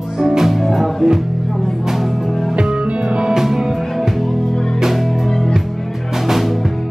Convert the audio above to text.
I'll be coming home.